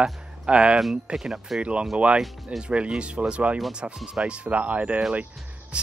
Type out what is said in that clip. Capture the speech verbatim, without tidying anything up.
Um, picking up food along the way is really useful as well. You want to have some space for that ideally.